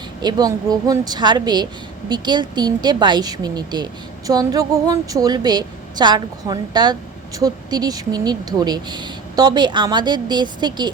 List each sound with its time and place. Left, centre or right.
0.2 s speech: centre